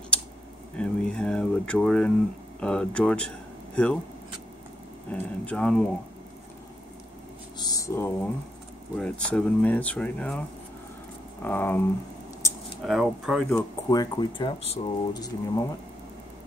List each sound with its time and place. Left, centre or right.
0.7 s a sound: centre
2.6 s speech: centre
5.1 s speech: centre
7.5 s speech: centre
11.4 s speech: centre
12.8 s speech: centre
13.6 s speech: centre